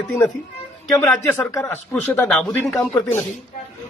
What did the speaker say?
નથી? કેમ રાજ્ય સરકાર અસ્પૃશ્યતા નાબૂદીનું કામ કરતી નથી?